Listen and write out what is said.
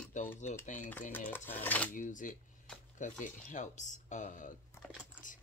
Those little things in there time you use it, because it helps.